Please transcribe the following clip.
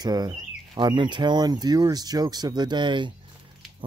I've been telling viewers jokes of the day.